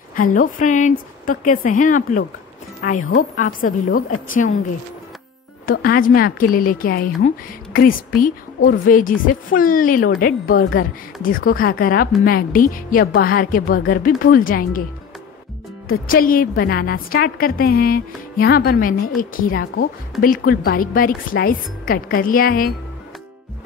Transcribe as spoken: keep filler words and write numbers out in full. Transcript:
Hello friends, तो कैसे हैं आप लोग? I hope आप सभी लोग अच्छे होंगे। तो आज मैं आपके लिए लेके आई हूँ क्रिस्पी और वेजी से fully loaded burger, जिसको खाकर आप मैकडी या बाहर के बर्गर भी भूल जाएंगे। तो चलिए बनाना स्टार्ट करते हैं। यहाँ पर मैंने एक खीरा को बिल्कुल बारीक बारीक स्लाइस कट कर लिया है।